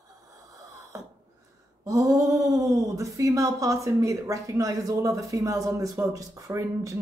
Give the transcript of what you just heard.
Oh, the female part in me that recognizes all other females on this world just cringe.